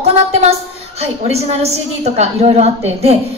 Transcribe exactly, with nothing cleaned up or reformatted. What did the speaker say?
行ってます。はい、オリジナルシーディーとかいろいろあって、で。